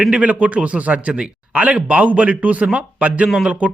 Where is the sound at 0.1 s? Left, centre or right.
Right.